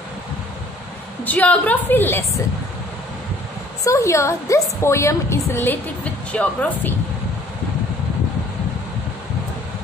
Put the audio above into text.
Geography lesson. So here this poem is related with geography.